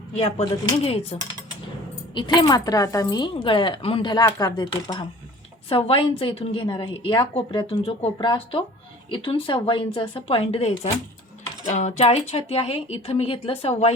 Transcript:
या पद्धतीने घ्यायचं. इथे मात्र आता मी गळ्या मुंढ्याला आकार देते. पहा, 1.25 इंच इथून घेणार आहे. या कोपऱ्यातून जो कोपरा असतो इथून 1.25 इंच असा पॉईंट द्यायचा. 40 छाती आहे, इथं मी घेतलं 1.25.